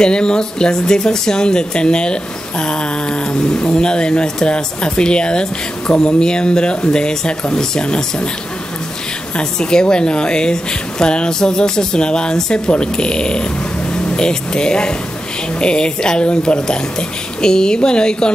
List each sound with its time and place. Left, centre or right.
0.0 s speech: centre
9.4 s speech: centre